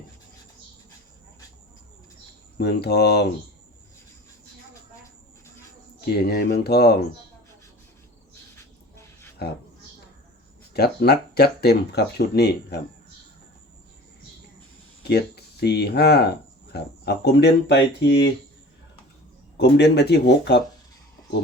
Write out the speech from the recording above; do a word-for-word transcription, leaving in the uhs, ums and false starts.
เมืองทอง เกียร์ใหญ่เมืองทอง ครับ จัดหนักจัดเต็มครับชุดนี้ครับ เกียรติสี่ห้าครับเอากลมเด่นไปที่ กลมเด่นไปที่หกครับ